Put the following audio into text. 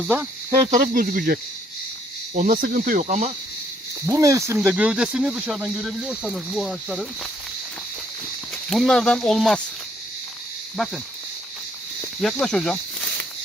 Her taraf gözükecek. Onda sıkıntı yok ama bu mevsimde gövdesini dışarıdan görebiliyorsanız bu ağaçların, bunlardan olmaz. Bakın. Yaklaş hocam.